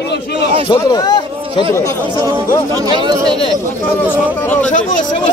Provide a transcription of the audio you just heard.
17, 17।